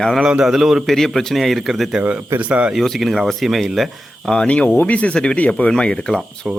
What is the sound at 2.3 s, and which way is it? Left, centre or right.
Speech, right.